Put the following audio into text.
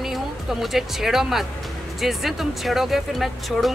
हूँ तो मुझे छेड़ो मत, जिस दिन तुम छेड़ोगे फिर मैं छोड़ूंगी।